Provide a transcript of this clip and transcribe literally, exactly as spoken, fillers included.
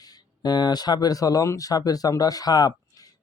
সাপের সলম, সাপের চামড়া, সাপ।